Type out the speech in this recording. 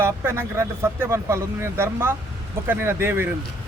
ಅಪ್ಪೆ ನಂಗೆ ರಡ್ಡು ಸತ್ಯ ಪನ್ಪಲ್, ಒಂದು ನಿನ್ನ ಧರ್ಮ ಬೊಕ್ಕ ನಿನ್ನ ದೇವಿರಂದು.